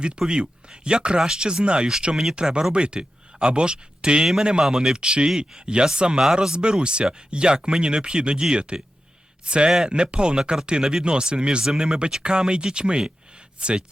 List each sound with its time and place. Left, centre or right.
0.2 s speech: right
4.6 s speech: centre